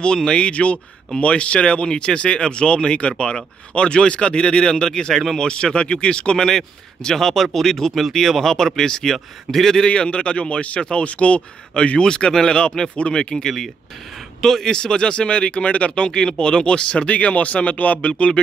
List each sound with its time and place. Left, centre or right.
0.0 s speech: left
0.5 s speech: left
6.3 s a man's voice: centre
9.8 s speech: left
12.0 s speech: left
15.9 s speech: left
17.1 s speech: left